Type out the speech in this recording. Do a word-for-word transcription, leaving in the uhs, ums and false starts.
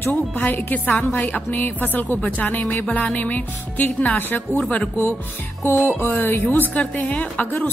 जो भाई किसान भाई अपने फसल को बचाने में, बढ़ाने में कीटनाशक, उर्वरकों को यूज करते हैं, अगर उस।